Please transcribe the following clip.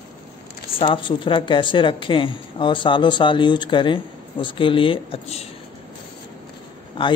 साफ़ सुथरा कैसे रखें और सालों साल यूज करें, उसके लिए अच्छा।